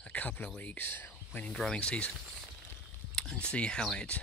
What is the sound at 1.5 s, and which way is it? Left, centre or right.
Speech, centre.